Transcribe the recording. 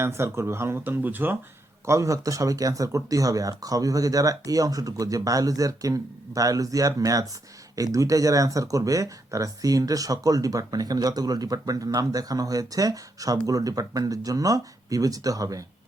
Answer করবে, ভালো মতন বুঝো। ক বিভাগ তো সবাইকে অ্যান্সার করতেই হবে, আর খ বিভাগে যারা এই অংশটুকু যে বায়োলজি আর ম্যাথস এই দুইটাই যারা অ্যান্সার করবে তারা সি ইউনিটের সকল ডিপার্টমেন্ট, এখানে যতগুলো ডিপার্টমেন্টের নাম দেখানো হয়েছে সবগুলো ডিপার্টমেন্টের জন্য বিবেচিত হবে।